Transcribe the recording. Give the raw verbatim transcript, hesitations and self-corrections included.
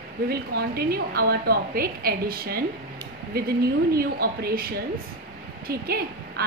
We will continue our topic addition with new new operations. ठीक है।